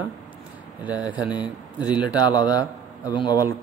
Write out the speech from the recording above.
এটা এখানে রিলেটা আলাদা এবং ওভারলোড।